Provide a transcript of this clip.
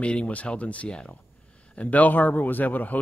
Meeting was held in Seattle, and Bell Harbor was able to host.